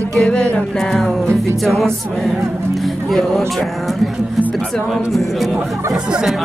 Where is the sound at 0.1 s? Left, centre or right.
Centre.